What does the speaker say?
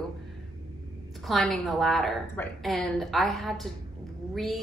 climbing the ladder. Right. And I had to